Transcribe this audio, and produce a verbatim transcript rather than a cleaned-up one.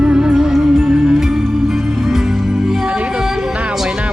อันนี้ก็หน้าไว้หน้า